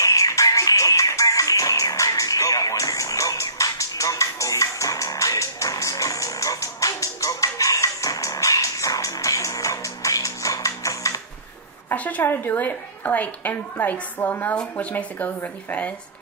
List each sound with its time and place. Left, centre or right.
0.0 s music: left
11.9 s a woman's voice: centre